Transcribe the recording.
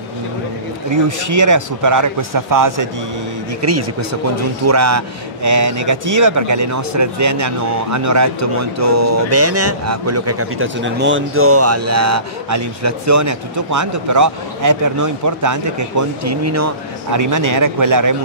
Riuscire a superare questa fase di crisi, questa congiuntura negativa, perché le nostre aziende hanno retto molto bene a quello che è capitato nel mondo, all'inflazione, a tutto quanto, però è per noi importante che continuino a rimanere quella remunerazione.